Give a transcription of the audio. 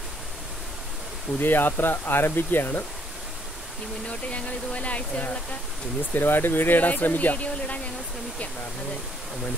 പുതിയ യാത്ര ആരംഭിക്കുകയാണ്. ഇനി മുന്നോട്ട് ഞങ്ങൾ ഇതുപോലെ ആഴ്ചകളിലൊക്കെ ഇനി സ്ഥിരമായിട്ട് വീഡിയോ ഇടാൻ ശ്രമിക്കാം. വീഡിയോകളിടാൻ ഞങ്ങൾ ശ്രമിക്കാം. കാരണം.